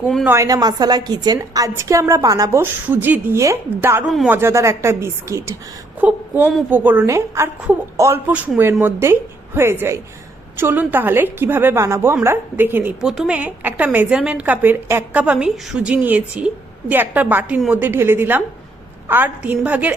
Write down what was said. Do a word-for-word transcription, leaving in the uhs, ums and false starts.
কুম নয়না মাসালা কিচেন। আজকে আমরা বানাবো সুজি দিয়ে দারুণ মজাদার একটা বিস্কিট। খুব কম উপকরণে আর খুব অল্প সময়ের মধ্যেই হয়ে যায়। চলুন তাহলে কিভাবে বানাবো আমরা দেখে নিই। প্রথমে একটা মেজারমেন্ট কাপের এক কাপ আমি সুজি নিয়েছি, দিয়ে একটা বাটির মধ্যে ঢেলে দিলাম। আর তিন ভাগের